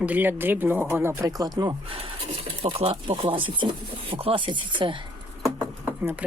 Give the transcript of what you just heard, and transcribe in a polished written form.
Для дрібного, наприклад, ну, по класиці. По класиці це, наприклад,